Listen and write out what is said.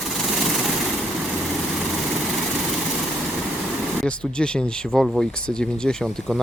Jest tu 10 Volvo XC90, tylko